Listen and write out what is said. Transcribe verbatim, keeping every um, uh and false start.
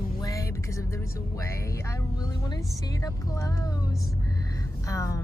Way, because if there is a way, I really want to see it up close. Um,